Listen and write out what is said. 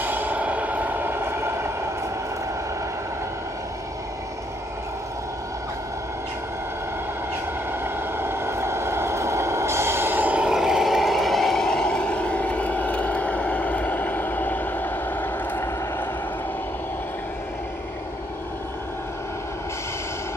(no speech)